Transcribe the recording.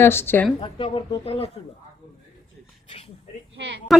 আসছেন।